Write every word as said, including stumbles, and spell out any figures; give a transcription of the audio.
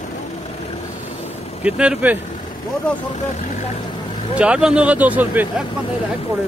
कितने रुपए? दो दो सौ रुपये। चार बंदों का दो सौ रुपये। एक बंदे।